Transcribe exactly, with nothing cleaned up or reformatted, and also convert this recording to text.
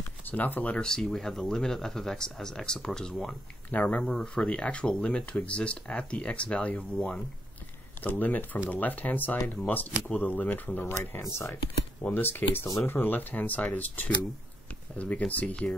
So now for letter C, we have the limit of f of x as x approaches one. Now remember, for the actual limit to exist at the x value of one, the limit from the left-hand side must equal the limit from the right-hand side. Well, in this case, the limit from the left-hand side is two, as we can see here.